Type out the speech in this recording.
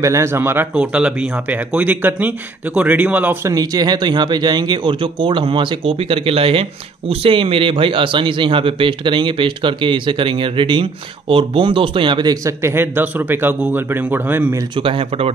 Balance हमारा total अभी यहाँ पे है, कोई दिक्कत नहीं। देखो रिडीम वाला ऑप्शन नीचे है तो यहाँ पे जाएंगे और जो कोड हम वहाँ से कॉपी करके लाए हैं उसे मेरे भाई आसानी से यहाँ पे पेस्ट करेंगे। पेस्ट करके इसे करेंगे रिडीम और बूम दोस्तों यहाँ पे देख सकते हैं 10 रुपये का गूगल पे रिडीम कोड हमें मिल चुका है। फटाफट।